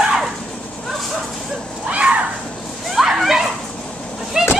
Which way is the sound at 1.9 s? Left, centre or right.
Right.